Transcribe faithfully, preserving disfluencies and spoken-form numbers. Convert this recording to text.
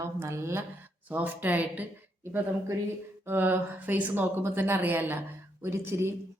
നല്ല സോഫ്റ്റായിട്ട്. ഇപ്പം നമുക്കൊരു ഫേസ് നോക്കുമ്പോൾ തന്നെ അറിയാമല്ലോ, ഒരിച്ചിരി.